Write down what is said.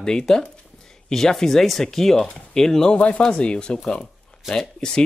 Deita. E já fizer isso aqui, ó, ele não vai fazer, o seu cão, né? E se